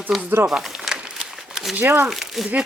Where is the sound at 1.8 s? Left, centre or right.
Right.